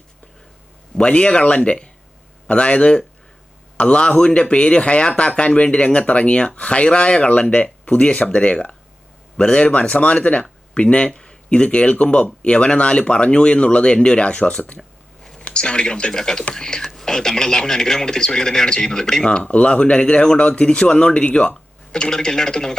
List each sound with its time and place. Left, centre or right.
0.9 s speech: left
14.8 s a sound: centre
15.4 s speech: left
21.5 s speech: centre